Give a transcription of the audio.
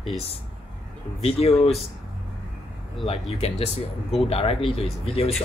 His videos, like you can just go directly to his videos.